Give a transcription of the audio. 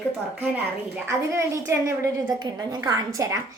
തുറക്കാൻ അറിയില്ല. അതിന് വേണ്ടിയിട്ട് തന്നെ ഇവിടെ ഒരു ഇതൊക്കെ ഉണ്ടോ, ഞാൻ കാണിച്ചു തരാം.